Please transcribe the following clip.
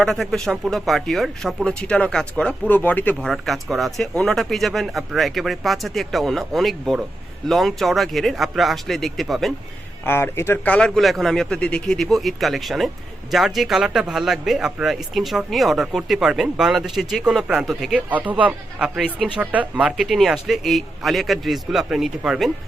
ওটা থাকবে সম্পূর্ণ পার্টিওয়ার, সম্পূর্ণ ছিটানো কাজ করা, পুরো বডিতে ভরাট কাজ করা আছে। ওনাটা পেয়ে যাবেন আপনারা একেবারে পাঁচ হাতি একটা ওনা, অনেক বড় লং চওড়া ঘেরের, আপনারা আসলে দেখতে পাবেন। আর এটার কালারগুলো এখন আমি আপনাদের দেখিয়ে দিব ঈদ কালেকশনে। যার যে কালারটা ভালো লাগবে আপনারা স্ক্রিনশট নিয়ে অর্ডার করতে পারবেন বাংলাদেশের যে কোনো প্রান্ত থেকে, অথবা আপনারা স্ক্রিনশটটা মার্কেটে নিয়ে আসলে এই আলিয়া কাট ড্রেসগুলো আপনারা নিতে পারবেন।